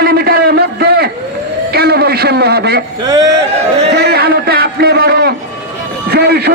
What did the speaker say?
কিলোমিটারের মধ্যে কেন বৈষম্য হবে? যেই আলোতে আপনি বড়, যেই।